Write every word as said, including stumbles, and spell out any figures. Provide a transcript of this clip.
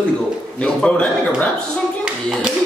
Really go. Yo, bro, that nigga raps or something? Yeah.